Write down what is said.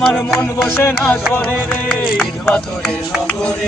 আমার মন বসে না ঘরে রে, ইট পাথরের নগরে।